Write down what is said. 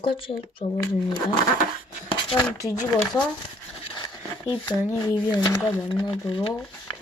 똑같이 접어줍니다. 그럼 뒤집어서 이 변이 이 변과 만나도록.